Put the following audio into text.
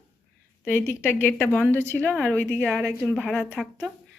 তো এই দিকটা গেটটা বন্ধ ছিল, আর ওইদিকে আর একজন ভাড়া থাকতো।